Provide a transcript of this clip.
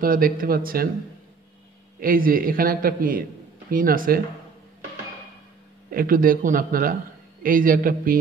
আপনারা দেখতে পাচ্ছেন এই যে এখানে একটা পিন আছে, একটু দেখুন আপনারা, এই যে একটা পিন।